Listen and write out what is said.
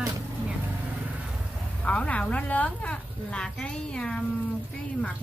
Nè. Ổ nào nó lớn á, là cái mật.